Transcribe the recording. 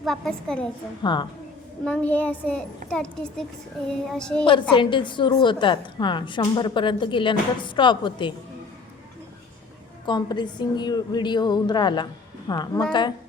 वापस करायचं. मग हे असे 36 हे असे येतात. पर्सेंटेज सुरू होतात. हां, 100पर्यंत गेल्यानंतर स्टॉप होते. कॉम्प्रेसिंग व्हिडिओ होऊन राहिला. हां, मग काय?